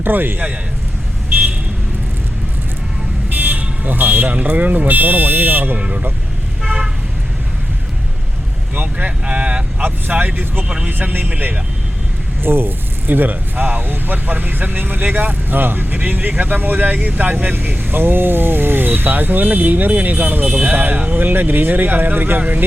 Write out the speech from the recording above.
മെട്രോയെ. या। ആഹാ, ഇവിടെ അണ്ടർഗ്രൗണ്ട് മെട്രോയുടെ പണിയൊക്കെ നടക്കുന്നുണ്ട് കേട്ടോ. क्योंकि अप साइड इसको परमिशन नहीं मिलेगा। ഓ, ഇതർ. हाँ, ऊपर परमिशन नहीं मिलेगा। हाँ। ग्रीनरी खत्म हो जाएगी ताजमहल की। ഓ, താജ്മഹലിന്റെ ഗ്രീനറിയാണ് ഈ കാണുന്നത്. അപ്പോൾ താജ്മഹലിന്റെ ഗ്രീനറി കളയാതിരിക്കാൻ വേണ്ടി.